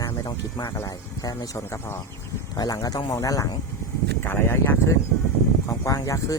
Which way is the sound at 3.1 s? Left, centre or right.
Left.